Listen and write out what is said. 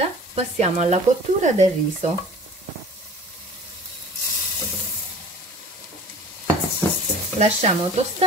Passiamo alla cottura del riso. Lasciamo tostare.